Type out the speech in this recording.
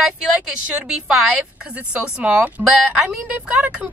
I feel like it should be 5 because it's so small. But I mean, they've got a